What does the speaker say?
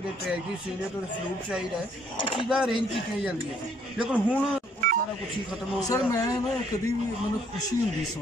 ٹریجڈی سین ہے تے فلوٹ چاہیدا ہے، ایہہ چیزاں ارینج کیتیاں جاندیاں سی، لیکن ہن اوہ سارا کچھ ہی ختم ہو گیا۔ سر، میں نا کدی وی مینوں خوشی ہوندی۔